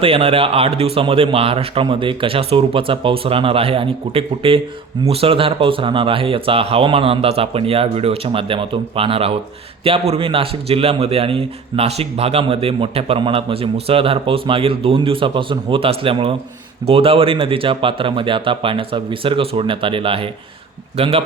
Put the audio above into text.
येणाऱ्या 8 दिवसामध्ये महाराष्ट्रामध्ये कशा स्वरूपाचा पाऊस राहणार आहे आणि कुठे कुठे मुसळधार पाऊस राहणार आहे याचा हवामान अंदाज आपण या व्हिडिओच्या माध्यमातून पाहणार आहोत. त्यापूर्वी नाशिक जिल्ह्यामध्ये आणि नाशिक भागामध्ये मोठ्या प्रमाणात म्हणजे मुसळधार पाऊस मागील 2 दिवसापासून होत असल्यामुळं गोदावरी नदीच्या पात्रामध्ये आता पाण्याचा विसर्ग सोडण्यात आलेला आहे. गंगा.